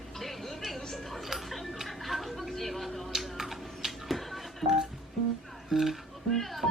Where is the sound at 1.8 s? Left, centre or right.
Centre.